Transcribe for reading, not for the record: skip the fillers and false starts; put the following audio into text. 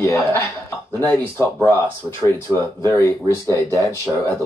Yeah. The Navy's top brass were treated to a very risque dance show at the